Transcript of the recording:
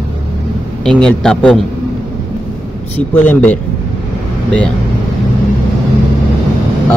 En el tapón. Si pueden ver, vean.